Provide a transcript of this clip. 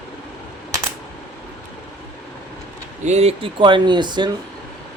এর একটি কয়েন নিয়ে এসছেন।